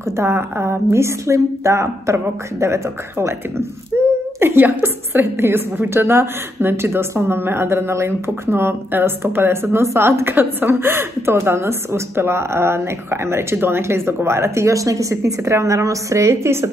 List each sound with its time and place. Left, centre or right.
0.0 s a woman's voice: right
3.9 s a sound: right
4.4 s a woman's voice: right